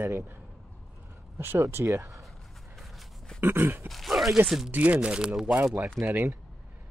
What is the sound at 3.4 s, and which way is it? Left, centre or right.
Speech, right.